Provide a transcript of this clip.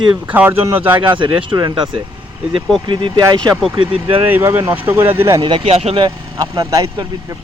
খাওয়ার জন্য জায়গা আছে, রেস্টুরেন্ট আছে। এই যে প্রকৃতিতে আইসা প্রকৃতিটা এইভাবে নষ্ট করে দিলেন, এটা কি আসলে আপনার দায়িত্বের ভিতরে?